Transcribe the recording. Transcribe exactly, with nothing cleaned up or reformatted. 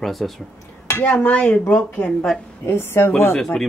Processor. Yeah, mine is broken, but it's still work. What is this? What do you